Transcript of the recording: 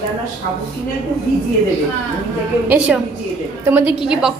সাবু কিনে একটু ভিজিয়ে দেবে। এসো, তোমাদের কি কি।